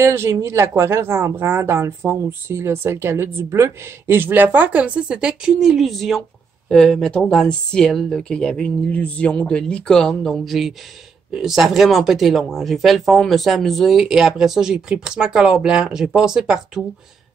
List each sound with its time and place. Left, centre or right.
0.0 s speech: right; by 16.8 s centre